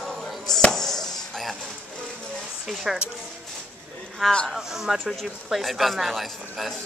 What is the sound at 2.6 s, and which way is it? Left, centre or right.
Speech, centre.